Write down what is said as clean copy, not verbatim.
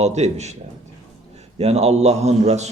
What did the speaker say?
Adi ev işləridir. Yəni Allahın Rəsulü.